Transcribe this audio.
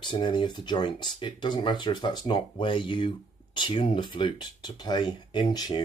In any of the joints. It doesn't matter if that's not where you tune the flute to play in tune.